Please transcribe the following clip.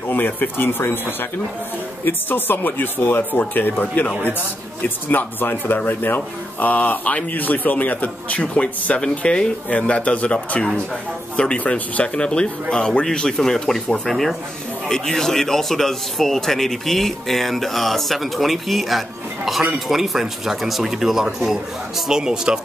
Only at 15 frames per second. It's still somewhat useful at 4K, but you know, it's not designed for that right now. I'm usually filming at the 2.7K, and that does it up to 30 frames per second, I believe. We're usually filming at 24 frame here. It also does full 1080p and 720p at 120 frames per second, so we can do a lot of cool slow-mo stuff.